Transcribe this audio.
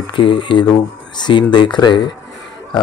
के ये लोग सीन देख रहे हैं।